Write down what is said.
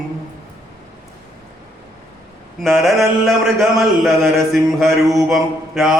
നരനല്ല മൃഗമല്ല നരസിംഹരൂപം.